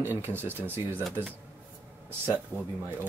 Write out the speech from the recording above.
Inconsistency is that this set will be my